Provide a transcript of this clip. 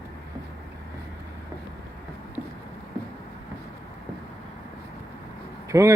조용해.